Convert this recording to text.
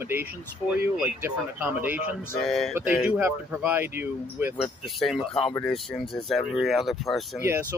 Accommodations for you, like different accommodations, but they do have to provide you with the same accommodations as every other person. Yeah, so.